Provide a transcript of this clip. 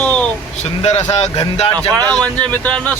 सुंदर असा घनदाट जंगल. सफाळा म्हणजे मित्रांनो.